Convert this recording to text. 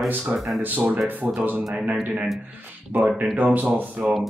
Cut and is sold at 4,999. But in terms of